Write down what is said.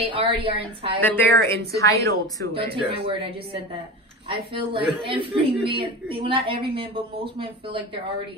They already are entitled. That they're entitled to it. Don't take my word. I just said that. I feel like every man, well, not every man, but most men feel like they're already